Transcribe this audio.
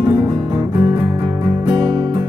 (no speech)